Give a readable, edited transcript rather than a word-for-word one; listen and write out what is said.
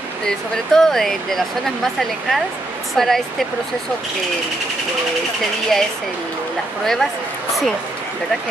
Sobre todo de las zonas más alejadas, para este proceso que este día es las pruebas. Sí. ¿Verdad?